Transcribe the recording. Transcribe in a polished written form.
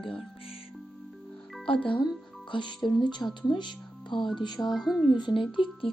Görmüş. Adam kaşlarını çatmış, padişahın yüzüne dik dik.